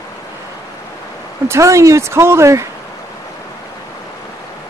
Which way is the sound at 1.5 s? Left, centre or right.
Right.